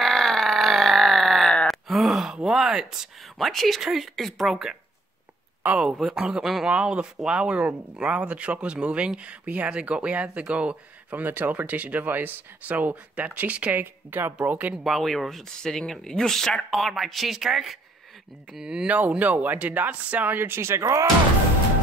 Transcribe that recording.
What? My cheesecake is broken. Oh, while the truck was moving, we had to go from the teleportation device. So that cheesecake got broken while we were sitting. You sat on my cheesecake? No, I did not sit on your cheesecake. Oh!